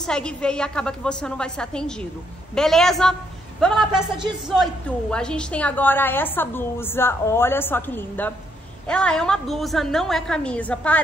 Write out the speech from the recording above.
Consegue ver e acaba que você não vai ser atendido. Beleza? Vamos lá, peça 18. A gente tem agora essa blusa, olha só que linda. Ela é uma blusa, não é camisa.